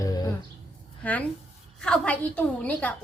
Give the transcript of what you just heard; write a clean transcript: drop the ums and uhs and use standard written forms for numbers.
หันเข้าไปอีตู่นี่ก็